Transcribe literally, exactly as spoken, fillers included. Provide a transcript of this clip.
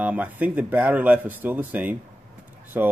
Um, I think the battery life is still the same. So.